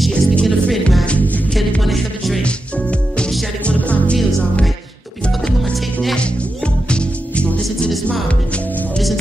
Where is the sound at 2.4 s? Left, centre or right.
Left.